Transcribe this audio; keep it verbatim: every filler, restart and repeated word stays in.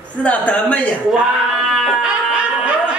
Sidaa taha maya.